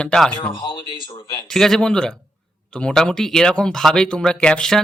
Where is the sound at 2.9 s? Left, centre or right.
Centre.